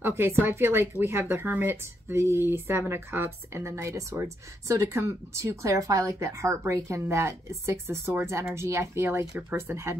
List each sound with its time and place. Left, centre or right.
0.2 s speech: right